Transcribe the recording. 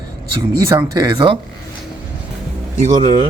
지금 이 상태에서 이거를.